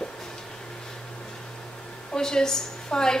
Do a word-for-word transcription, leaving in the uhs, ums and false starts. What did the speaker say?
which is five.